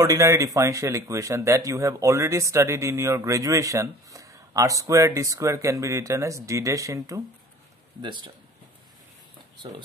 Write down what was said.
Ordinary differential equation that you have already studied in your graduation, r square d square can be written as d dash into this term. So